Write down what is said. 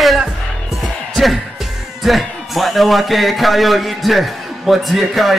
Je, mwana wake ekayo inde modzi yekayo.